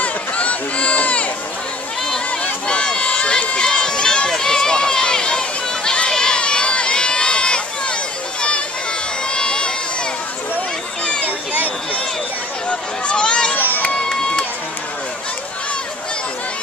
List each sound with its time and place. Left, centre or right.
0.0 s run: left
2.4 s run: left
11.2 s a sound: right
12.6 s a sound: left
13.6 s run: left
13.8 s run: left